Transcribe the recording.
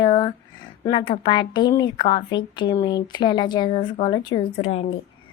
నాతో పాటు మీరు కాఫీ 3 మినిట్స్లో ఎలా చేసేసుకోవాలో చూస్తురండి.